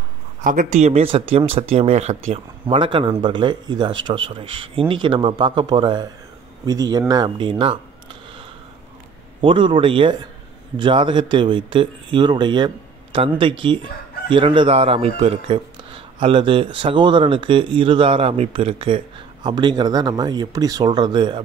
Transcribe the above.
அகத்தியமே சத்தியம், சத்தியமே அகத்தியம். வணக்க நண்பர்களே, இது அஸ்ட்ரோ சுரேஷ். இன்றைக்கி நம்ம பார்க்க போகிற விதி என்ன அப்படின்னா, ஒருவருடைய ஜாதகத்தை வைத்து இவருடைய தந்தைக்கு இரண்டு தார அமைப்பு இருக்குது அல்லது சகோதரனுக்கு இருதார அமைப்பு இருக்குது அப்படிங்கிறத நம்ம எப்படி சொல்கிறது?